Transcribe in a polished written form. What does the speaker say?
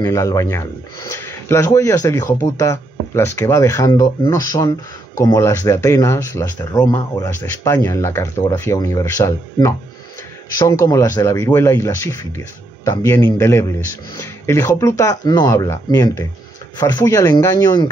El albañal. Las huellas del hijoputa, las que va dejando, no son como las de Atenas, las de Roma o las de España en la cartografía universal. No, son como las de la viruela y la sífilis, también indelebles. El hijopluta no habla, miente. Farfulla el engaño en